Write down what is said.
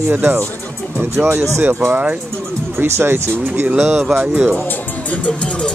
Here though. Enjoy yourself, all right? Appreciate you. We get love out here.